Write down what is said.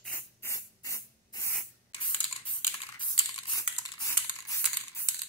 (no speech)